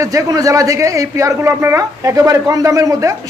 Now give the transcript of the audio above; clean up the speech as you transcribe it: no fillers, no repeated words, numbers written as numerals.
যে কোনো জেলা থেকে এই পেয়ারগুলো আপনারা একেবারে কম দামের মধ্যে।